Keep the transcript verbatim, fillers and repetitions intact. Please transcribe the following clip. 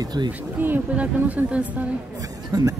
Știu, păi dacă nu sunt în stare.